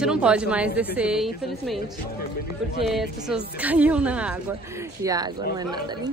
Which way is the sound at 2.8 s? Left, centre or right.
Centre.